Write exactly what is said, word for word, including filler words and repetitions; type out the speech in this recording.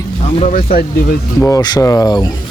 আমরা ভাই সাইড দিয়ে পাইছি। বসাও।